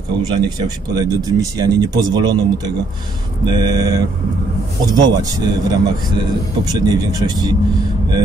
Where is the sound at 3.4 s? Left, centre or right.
Centre.